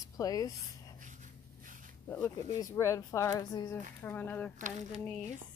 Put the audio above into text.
Place. But look at these red flowers. These are from another friend, Denise.